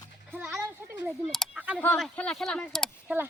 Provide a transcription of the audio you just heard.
খেলা আর সেটিং করে দিমু। আমি খেলা খেলা খেলা খেলা।